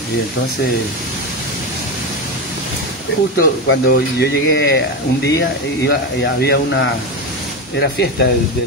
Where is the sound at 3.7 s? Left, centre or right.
Left.